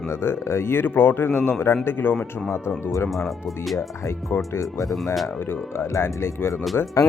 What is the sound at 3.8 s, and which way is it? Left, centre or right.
Speech, left.